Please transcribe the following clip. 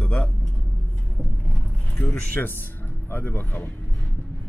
Da görüşeceğiz. Hadi bakalım.